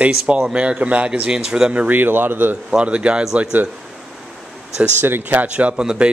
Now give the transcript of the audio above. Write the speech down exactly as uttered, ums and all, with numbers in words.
Baseball America magazines for them to read. A lot of the a lot of the guys like to to sit and catch up on the